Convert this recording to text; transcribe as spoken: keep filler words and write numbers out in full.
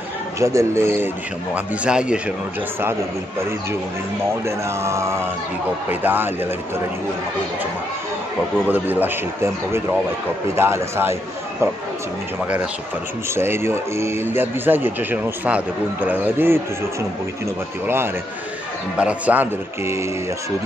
Già delle, diciamo, avvisaglie c'erano già state per il pareggio con il Modena di Coppa Italia, la vittoria di Rigore, ma quello insomma qualcuno potrebbe dire lascia il tempo che trova, è Coppa Italia, sai, però si comincia magari a fare sul serio e le avvisaglie già c'erano state, Conte l'aveva detto, situazione un pochettino particolare, imbarazzante perché a suo